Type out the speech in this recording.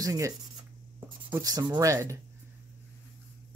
Using it with some red.